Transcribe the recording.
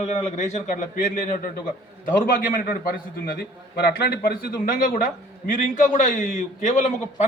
Ration కార్డుల పేరు లేనటువంటి ఒక దౌర్భాగ్యమైనటువంటి పరిస్థితి ఉన్నది. మరి అట్లాంటి పరిస్థితి ఉండగా కూడా మీరు ఇంకా కూడా ఈ కేవలం ఒక